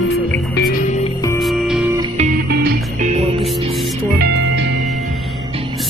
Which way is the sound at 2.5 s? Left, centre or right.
Right.